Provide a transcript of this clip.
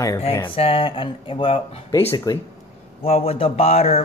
Iron pan. Exactly. And well, basically. Well, with the butter.